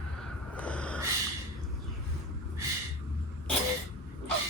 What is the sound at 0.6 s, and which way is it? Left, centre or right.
Snort, centre.